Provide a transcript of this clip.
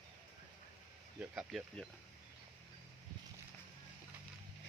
เยอะครับเยอะเยอะ